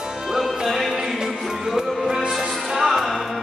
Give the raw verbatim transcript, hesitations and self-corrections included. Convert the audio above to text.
Well, thank you for your precious time.